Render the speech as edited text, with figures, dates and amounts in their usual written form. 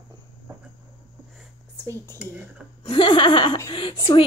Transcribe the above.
Sweet tea. Sweet.